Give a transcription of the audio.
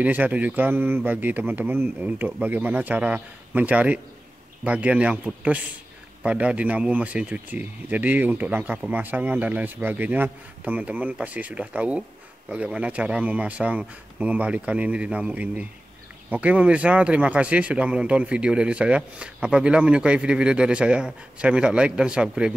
Ini saya tunjukkan bagi teman-teman untuk bagaimana cara mencari bagian yang putus pada dinamo mesin cuci. Jadi untuk langkah pemasangan dan lain sebagainya, teman-teman pasti sudah tahu bagaimana cara memasang, mengembalikan ini dinamo ini. Oke pemirsa, terima kasih sudah menonton video dari saya. Apabila menyukai video-video dari saya, saya minta like dan subscribe.